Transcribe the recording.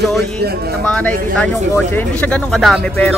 Joey, sa mga nakikita nyong kotse. Hindi siya ganun kadami pero